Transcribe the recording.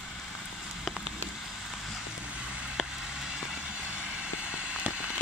(no speech)